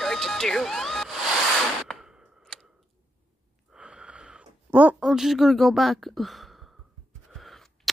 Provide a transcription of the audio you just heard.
Going to do? Well, I'm just gonna go back.